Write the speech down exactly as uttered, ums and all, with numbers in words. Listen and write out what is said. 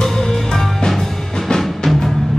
(no speech)